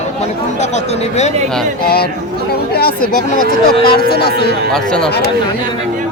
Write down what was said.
মানে কোনটা কত নিবে। হ্যাঁ। আর মোটামুটি আছে, বকনা বাচ্চা তো পার্সেন্ট আছে। পার্সেন্ট আছে।